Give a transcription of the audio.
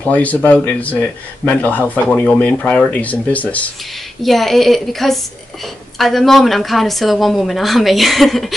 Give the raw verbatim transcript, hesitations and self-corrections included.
Employees about? Is it mental health like one of your main priorities in business? Yeah, it, it, because at the moment I'm kind of still a one-woman army.